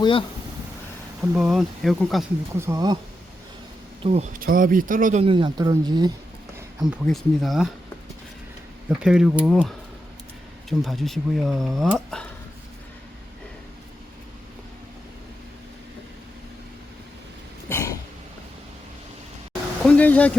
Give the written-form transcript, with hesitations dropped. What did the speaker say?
고요. 한번 에어컨 가스 넣고서 또 저압이 떨어졌는지 안 떨어졌는지 한번 보겠습니다. 옆에 그리고 좀 봐주시고요. 콘덴서.